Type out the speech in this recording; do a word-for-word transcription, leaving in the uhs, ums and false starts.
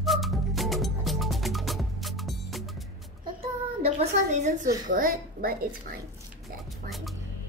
The first one isn't so good, but it's fine. That's fine.